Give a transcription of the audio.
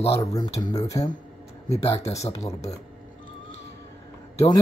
A lot of room to move him. Let me back this up a little bit. Don't